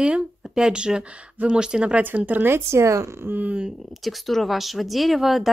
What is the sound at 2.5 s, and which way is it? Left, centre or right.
Speech, right.